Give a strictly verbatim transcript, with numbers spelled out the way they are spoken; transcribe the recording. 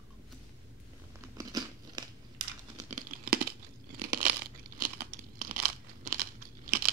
(no speech)